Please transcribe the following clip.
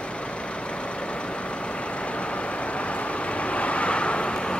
(no speech)